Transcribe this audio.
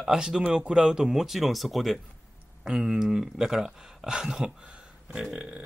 足止めを食らうと、もちろんそこで、だから、